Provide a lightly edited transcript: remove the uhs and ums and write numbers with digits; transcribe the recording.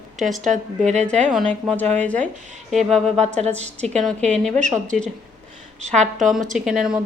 টেস্টটা বেড়ে যায়, অনেক মজা হয়ে যায়। এভাবে বাচ্চারা চিকেনও খেয়ে নেবে, সবজির স্বাদটাও চিকেনের মধ্যে।